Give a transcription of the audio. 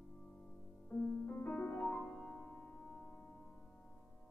(no speech)